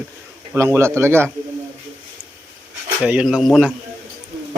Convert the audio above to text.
Walang wala talaga. Kaya yun lang muna.